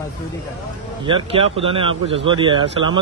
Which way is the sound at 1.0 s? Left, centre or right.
Centre.